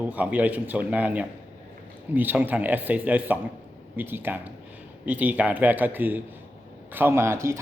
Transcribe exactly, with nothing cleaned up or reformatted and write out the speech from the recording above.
ของวิทยาลัยชุมชนน่านเนี่ย มีช่องทาง access ได้ สอง วิธีการ วิธีการแรกก็คือ เข้ามาที่